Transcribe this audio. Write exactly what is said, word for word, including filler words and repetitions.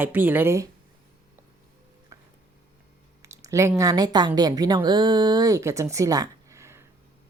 ปีแล้วเด้ แรงงานในต่างแดนพี่น้องเอ้ยก็จั่งซี้ล่ะ